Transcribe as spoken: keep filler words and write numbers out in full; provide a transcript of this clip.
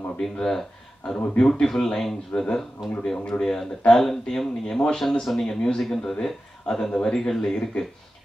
அப்படின்ற ரொம்ப beautiful lines brother. உங்களுடைய உங்களுடைய அந்த டேலண்ட்டையும் நீங்கள் எமோஷன்னு சொன்னீங்க, மியூசிக்ன்றது அது அந்த வரிகளில் இருக்கு.